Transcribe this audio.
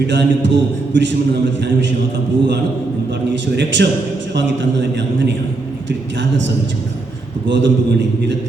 പീഡാനുഭവം കുരിശുമരണം നമ്മൾ ധ്യാന വിഷയമാക്കാൻ പോവുകയാണ് എന്ന് പറഞ്ഞ് ഈശോ രക്ഷ വാങ്ങി തന്നത് തന്നെ അങ്ങനെയാണ്. ഒത്തിരി ത്യാഗം സഹിച്ചുകൊണ്ടാണ്. അപ്പോൾ ഗോതമ്പ് മണി നിലത്ത്.